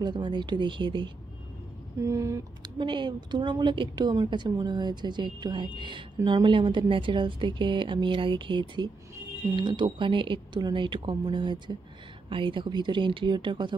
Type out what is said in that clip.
তোমাদের একটু দেখিয়ে দিই। মানে তুলনামূলক একটু আমার কাছে মনে হয়েছে যে একটু হাই। নর্মালি আমাদের ন্যাচারালস থেকে আমি এর আগে খেয়েছি, তো ওখানে এর তুলনায় একটু কম মনে হয়েছে। আর এই দেখো ভিতরে ইন্টেরিয়রটার কথা।